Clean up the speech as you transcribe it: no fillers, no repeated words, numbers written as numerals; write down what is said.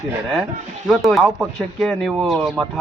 ಇದ್ದಾರೆ. ಇವತ್ತು ಯಾವ ಪಕ್ಷಕ್ಕೆ ನೀವು ಮತ?